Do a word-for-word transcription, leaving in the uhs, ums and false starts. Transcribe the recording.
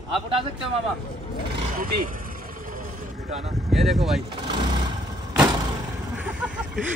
आप उठा सकते हो मामा स्कूटी उठाना। ये देखो भाई।